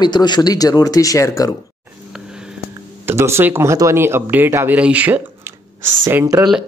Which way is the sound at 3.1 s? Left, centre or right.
Right.